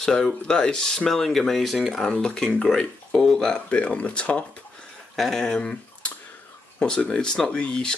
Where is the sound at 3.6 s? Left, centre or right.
Left.